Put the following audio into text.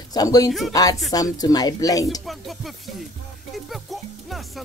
So I'm going to add some to my blend.